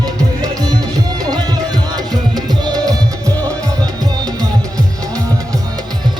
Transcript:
কইরা যদি সুখ হইল না সখী গো, তোর আবার মন ভালা না।